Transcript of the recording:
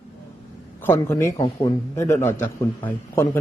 คนคนนี้ของคุณได้เดินออกจากคุณไป คนคน